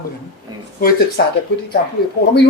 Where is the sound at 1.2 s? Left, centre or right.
Left.